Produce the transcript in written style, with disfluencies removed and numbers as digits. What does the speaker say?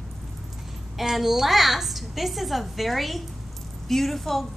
And last, this is a very beautiful,